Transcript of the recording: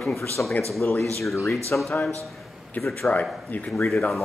Looking for something that's a little easier to read sometimes, give it a try. You can read it online.